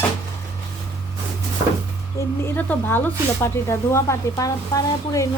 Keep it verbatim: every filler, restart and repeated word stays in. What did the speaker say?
এটা তো ভালো ছিল পাটিটা, ধোয়া পাটি, পাড়া পাড়ায় পুরো।